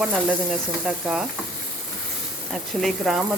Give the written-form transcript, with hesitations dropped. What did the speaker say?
நல்லதுங்க சுண்டக்காய். ஆக்சுவலி கிராம.